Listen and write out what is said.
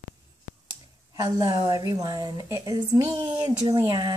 Hello everyone, it is me, Juliann.